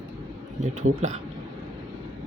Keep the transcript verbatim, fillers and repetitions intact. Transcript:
YouTube ล่ะ